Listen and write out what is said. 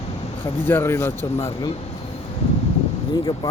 Khadija ரலியல்லாஹு சொன்னார்கள், நீங்கள்.